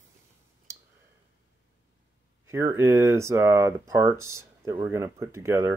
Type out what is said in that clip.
Here is the parts that we're going to put together.